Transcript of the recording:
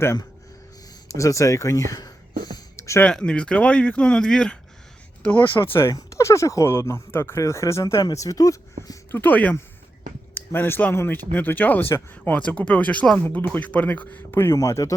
Зацейкані. Ще не відкриваю вікно на двір. Того що цей. То що ще холодно. Так, хризантеми цвітуть. Тут то є. У мене шлангу не дотяглося. О, це купив ще шлангу, буду хоч в парник полів мати. А то